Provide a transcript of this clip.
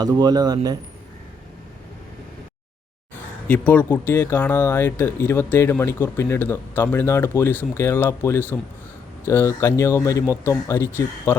അതുപോലെ തന്നെ ഇപ്പോൾ കുട്ടിയെ കാണാതായിട്ട് 27 മണിക്കൂർ പിന്നിടുന്നു. തമിഴ്നാട് പോലീസും കേരള പോലീസും കന്യാകുമാരി മൊത്തം അരിച്ച്.